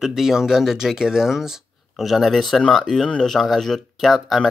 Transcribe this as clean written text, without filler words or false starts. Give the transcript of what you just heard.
Toutes des Young Guns de Jake Evans. Donc j'en avais seulement une. Là, j'en rajoute 4 à ma